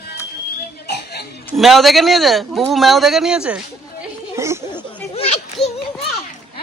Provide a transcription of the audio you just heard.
ম্যাও দেখে নিয়েছে বুবু, ম্যাও দেখে নিয়েছে।